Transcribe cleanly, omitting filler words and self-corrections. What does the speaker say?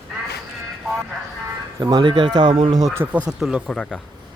তো মালিকের চাওয়া মূল্য হচ্ছে 75 লক্ষ টাকা।